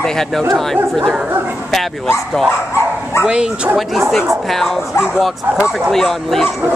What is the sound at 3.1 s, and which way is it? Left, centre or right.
Speech, left.